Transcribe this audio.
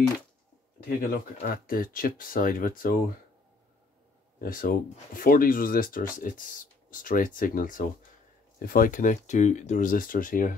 Take a look at the chip side of it. So before these resistors, it's straight signal. So if I connect to the resistors here,